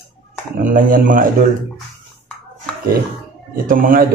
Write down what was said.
Ganun lang yan mga idol. Okay. Ito mga idol.